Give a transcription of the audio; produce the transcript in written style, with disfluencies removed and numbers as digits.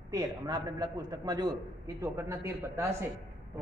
13. હમણાં આપણે પેલા કોષ્ટકમાં જોયું કે ચોકટના 13 પત્તા હશે. તો